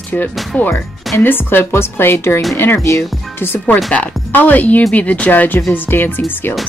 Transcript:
To it before, and this clip was played during the interview to support that. I'll let you be the judge of his dancing skills.